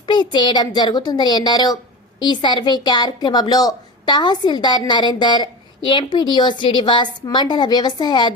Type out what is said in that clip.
Display చేయడం జరుగుతుందని అన్నారు. ఈ సర్వే కార్యక్రమంలో తహసీల్దార్ నరేందర్, ఎంపీడీఓ శ్రీనివాస్, మండల వ్యవసాయ